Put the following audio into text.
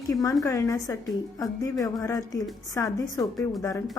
किमान कळण्यासाठी अगदी व्यवहारातील साधे सोपे उदाहरण.